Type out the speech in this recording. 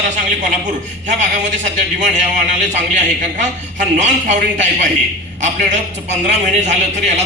सांगली, कोल्हापूर ह्या भागामध्ये सध्या डिमांड ह्या वाणाला चांगली आहे, कारण का हा non flowering type आहे. आपल्याकडं 15 महिने झालं तर याला.